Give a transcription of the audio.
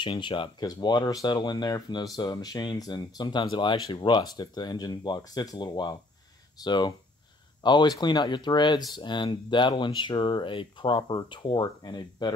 Machine shop, because water will settle in there from those machines, and sometimes it'll actually rust if the engine block sits a little while. So always clean out your threads, and that'll ensure a proper torque and a better